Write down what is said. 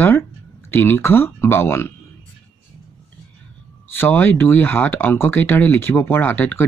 352। 6, 2, 7 অংককেইটাৰে লিখিব পৰা আটাইতকৈ।